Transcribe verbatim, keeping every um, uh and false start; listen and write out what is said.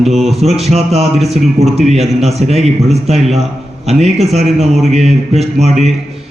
ಒಂದು ಸುರಕ್ಷತಾ ದಿನಸುಗಳು ಕೊಡ್ತೀವಿ, ಅದನ್ನು ಸರಿಯಾಗಿ ಬಳಸ್ತಾ ಇಲ್ಲ. ಅನೇಕ ಸಾರಿ ನಾವು ಅವರಿಗೆ ರಿಕ್ವೆಸ್ಟ್ ಮಾಡಿ.